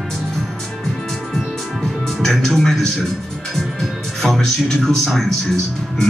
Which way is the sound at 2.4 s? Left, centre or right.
Centre.